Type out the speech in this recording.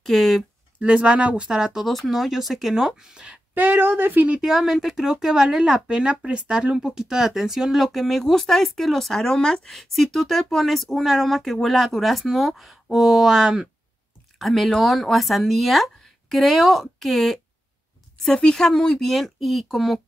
Que les van a gustar a todos, no, yo sé que no, pero definitivamente creo que vale la pena prestarle un poquito de atención. Lo que me gusta es que los aromas, si tú te pones un aroma que huela a durazno o a melón o a sandía, creo que se fija muy bien y como